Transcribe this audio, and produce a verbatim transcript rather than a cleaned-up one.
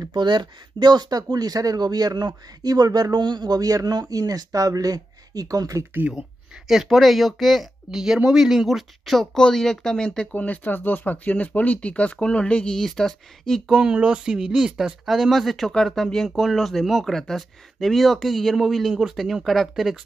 Poder de obstaculizar el gobierno y volverlo un gobierno inestable y conflictivo. Es por ello que Guillermo Billinghurst chocó directamente con estas dos facciones políticas, con los leguistas y con los civilistas, además de chocar también con los demócratas, debido a que Guillermo Billinghurst tenía un carácter